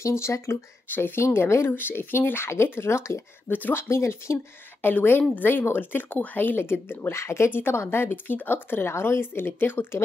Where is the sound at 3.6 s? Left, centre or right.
Left.